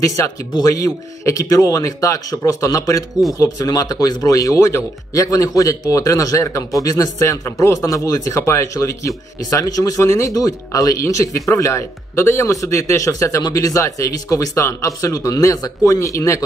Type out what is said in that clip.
Десятки бугаїв, екіпірованих так, що просто напередку у хлопців нема такої зброї і одягу, як вони ходять по тренажеркам, по бізнес-центрам, просто на вулиці хапають чоловіків. І самі чомусь вони не йдуть, але інших відправляють. Додаємо сюди те, що вся ця мобілізація і військовий стан абсолютно незаконні і не